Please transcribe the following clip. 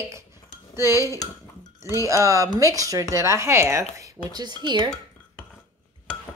The mixture that I have, which is here.